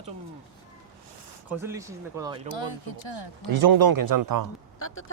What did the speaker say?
좀 거슬리시거나 이런 건 좀 괜찮아요. 이 정도는 괜찮다. 따뜻.